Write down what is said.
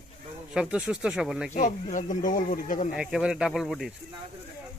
সব তো সুস্থ সবল নাকি? সব একদম ডবল বডি, দেখেন না। একেবারে ডাবল বডির।